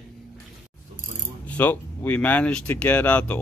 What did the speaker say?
So we managed to get out the